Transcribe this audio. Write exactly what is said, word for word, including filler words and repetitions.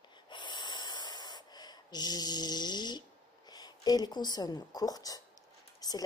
F, J, et les consonnes courtes, c'est